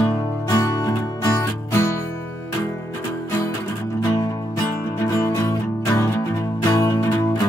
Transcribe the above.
(no speech)